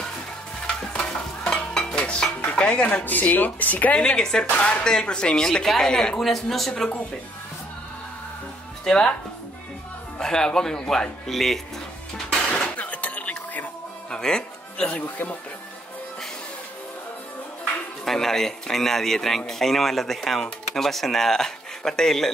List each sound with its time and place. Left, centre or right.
0.7 s stir: centre
2.5 s speech: centre
4.0 s speech: centre
4.5 s speech: left
4.8 s speech: centre
8.8 s speech: centre
10.1 s speech: centre
12.3 s music: centre
12.6 s clink: left
14.1 s speech: centre
14.8 s speech: left
18.0 s speech: centre